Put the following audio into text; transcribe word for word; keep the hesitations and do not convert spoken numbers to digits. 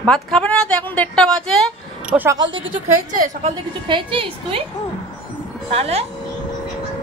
ভাত খাবে না তো? এখন দেড়টা বাজে। ও সকাল থেকে কিছু খেয়েছে? সকাল থেকে কিছু খেয়েছিস তুই? তাহলে?